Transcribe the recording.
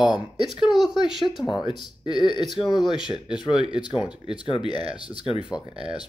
It's gonna look like shit tomorrow. It's gonna look like shit. It's going to be ass. It's gonna be fucking ass.